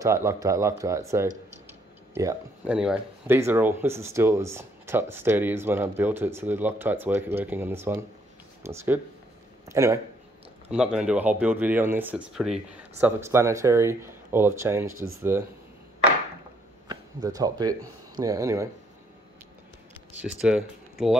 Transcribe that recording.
Loctite, Loctite. So yeah, anyway, these are all, this is still as sturdy as when I built it, so the Loctite's working on this one. That's good. Anyway, I'm not going to do a whole build video on this. It's pretty self-explanatory. All I've changed is the top bit. Yeah, anyway, it's just a little